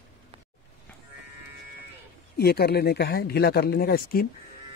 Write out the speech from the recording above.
ये कर लेने का है, ढीला कर लेने का स्किन।